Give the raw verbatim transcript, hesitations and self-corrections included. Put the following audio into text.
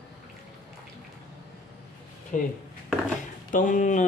Thì tôm.